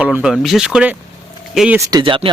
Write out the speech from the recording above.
ফলন পাবেন। বিশেষ করে এই স্টেজে আপনি।